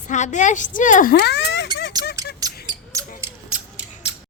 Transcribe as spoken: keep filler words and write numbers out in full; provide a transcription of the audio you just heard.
ছাদে আসছো?